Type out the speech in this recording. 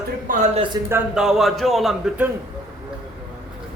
Türk Mahallesi'nden davacı olan bütün.